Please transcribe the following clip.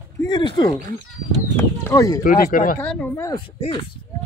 ¿Quién eres tú? Oye, hasta acá nomás es.